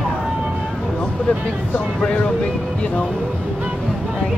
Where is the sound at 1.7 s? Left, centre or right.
Left.